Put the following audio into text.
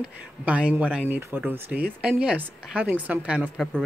buying what I need for those days, and yes, having some kind of preparation.